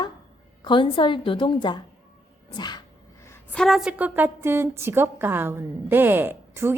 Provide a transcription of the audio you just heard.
건설 노동자. 자, 사라질 것 같은 직업 가운데 두